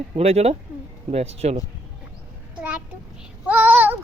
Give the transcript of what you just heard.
ঘোড়ায় চড়া? ব্যাস চলো। ও।